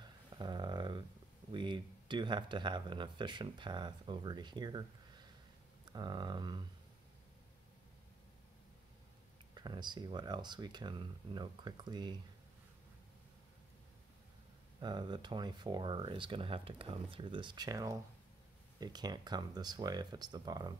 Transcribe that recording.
We do have to have an efficient path over to here. Trying to see what else we can note quickly. The 24 is going to have to come through this channel. It can't come this way if it's the bottom.